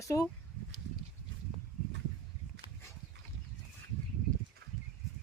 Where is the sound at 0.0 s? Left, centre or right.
Left.